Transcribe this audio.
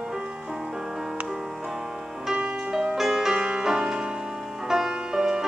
(no speech)